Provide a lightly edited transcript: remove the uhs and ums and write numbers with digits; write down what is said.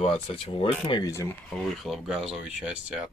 20 вольт. Мы видим выхлоп газовой части от